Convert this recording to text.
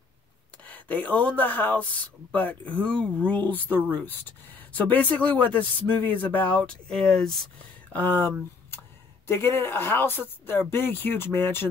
They own the house, but who rules the roost? So basically what this movie is about is they get in a house, that's their big, huge mansion.